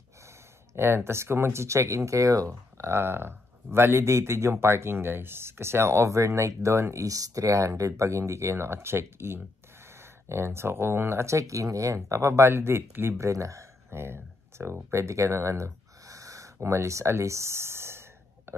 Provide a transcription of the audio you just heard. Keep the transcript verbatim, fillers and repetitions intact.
Ayan, tas kung mag-check-in kayo, uh, validated yung parking, guys. Kasi ang overnight doon is three hundred pag hindi kayo naka-check-in. Ayan, so kung naka-check-in, ayan, papavalidate, libre na. Ayan. So, pwede ka ng ano, umalis-alis.